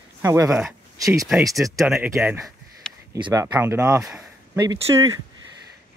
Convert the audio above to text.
However, Cheese Paste has done it again. He's about a pound and a half, maybe two.